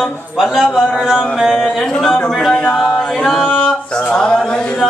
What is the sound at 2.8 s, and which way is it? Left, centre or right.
Speech, centre.